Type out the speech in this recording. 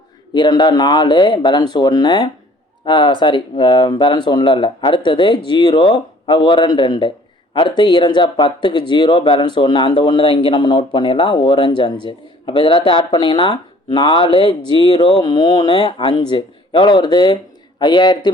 இரண்டா நாலு, பேலன்ஸ் ஒன்று, சாரி, பேலன்ஸ் ஒன்றில் இல்லை. அடுத்தது 0, ஒரு ரெண்டு ரெண்டு. அடுத்து இரஞ்சா 10க்கு 0, பேலன்ஸ் ஒன்று. அந்த ஒன்று தான் இங்கே நம்ம நோட் பண்ணிடலாம். ஓரஞ்சு அஞ்சு. அப்போ இதெல்லாத்தையும் ஆட் பண்ணிங்கன்னா 4 0 3 5 எவ்வளோ வருது? ஐயாயிரத்தி.